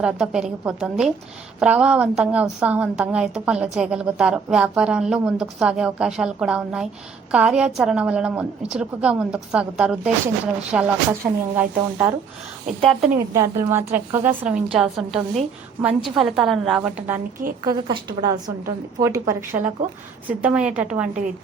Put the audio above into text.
శ్రద్ధ పెరిగిపోతుంది. ప్రభావవంతంగా, ఉత్సాహవంతంగా అయితే పనులు చేయగలుగుతారు. వ్యాపారంలో ముందుకు సాగే అవకాశాలు కూడా ఉన్నాయి. కార్యాచరణ వలన చురుకుగా ముందుకు సాగుతారు. ఉద్దేశించిన విషయాల్లో ఆకర్షణీయంగా అయితే ఉంటారు. విద్యార్థిని విద్యార్థులు మాత్రం ఎక్కువగా శ్రమించాల్సి ఉంటుంది. మంచి ఫలితాలను రాబట్టడానికి ఎక్కువగా కష్టపడాల్సి ఉంటుంది. పోటీ పరీక్షలకు సిద్ధమయ్యేటటువంటి.